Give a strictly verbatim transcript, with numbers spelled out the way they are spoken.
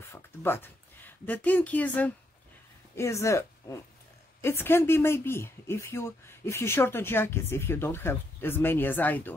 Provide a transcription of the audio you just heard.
But the thing is, uh, is uh, it can be maybe if you if you short on jackets, if you don't have as many as I do.